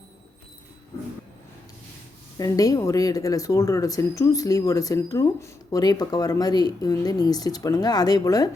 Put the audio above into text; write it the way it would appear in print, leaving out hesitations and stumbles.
ரெண்டையும் ஒரே இடத்துல ஷோல்டரோட சென்ட்ரும் ஸ்லீவோட சென்ட்ரும் ஒரே பக்கம் வர மாதிரி வந்து நீங்கள் ஸ்டிச் பண்ணுங்கள். அதே போல்.